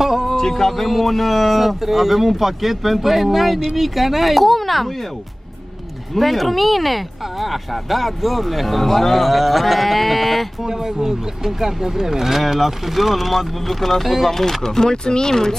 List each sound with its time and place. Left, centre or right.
0.0 s a sound: centre
0.4 s speech: centre
0.8 s speech: centre
6.1 s speech: centre
10.6 s speech: centre
14.3 s speech: centre